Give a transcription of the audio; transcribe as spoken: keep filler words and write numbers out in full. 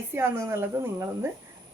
ആണെന്നുള്ളത് നിങ്ങളൊന്ന്.